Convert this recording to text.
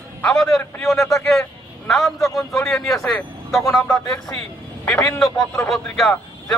আমাদের প্রিয় নেতাকে নাম যখন জড়িয়ে নিয়েছে, তখন আমরা দেখছি বিভিন্ন পত্র পত্রিকা যে।